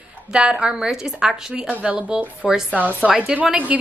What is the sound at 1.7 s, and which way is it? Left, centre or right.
Speech, centre.